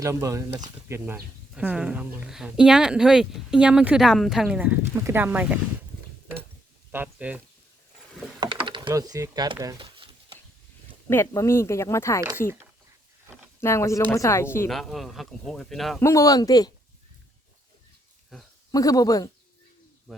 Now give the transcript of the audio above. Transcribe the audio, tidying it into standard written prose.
ลองเบิ่งแล้วสิไปเปลี่ยนใหม่ ลองเบิ่งก่อน อีหยังเฮ้ยอีหยังมันคือดำทางนี้นะมันคือดำไปแท้ ตัดเด้ ลงสีกัดเด้ แบตบ่มีก็อยากมาถ่ายคลิป นางว่าสิลงมาถ่ายคลิป นะเออฮักกับฮู้พี่น้อง มึงบ่เบิ่งติ มึงคือบ่เบิ่ง